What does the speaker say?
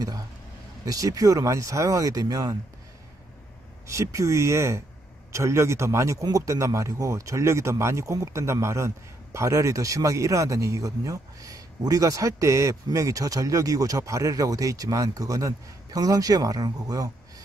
CPU를 많이 사용하게 되면 CPU에 전력이 더 많이 공급된단 말이고, 전력이 더 많이 공급된단 말은 발열이 더 심하게 일어난다는 얘기거든요. 우리가 살 때 분명히 저 전력이고 저 발열이라고 돼 있지만 그거는 평상시에 말하는 거고요.